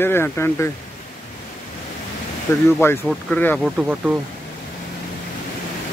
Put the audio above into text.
रहे हैं टेंट। फिर यू भाई शूट कर रहा फोटो।